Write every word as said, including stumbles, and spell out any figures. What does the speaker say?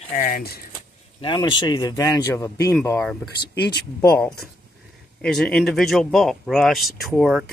And now I'm gonna show you the advantage of a beam bar, because each bolt is an individual bolt. Rust, torque.